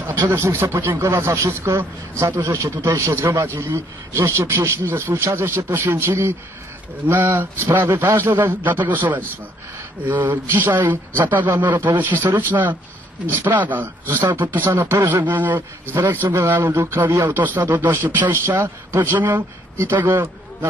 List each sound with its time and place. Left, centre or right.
0.0 s a man's voice: right